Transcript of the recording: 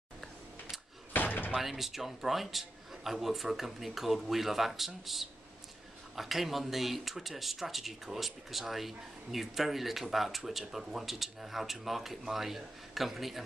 Hi, my name is John Bright. I work for a company called We Love Accents. I came on the Twitter strategy course because I knew very little about Twitter but wanted to know how to market my company and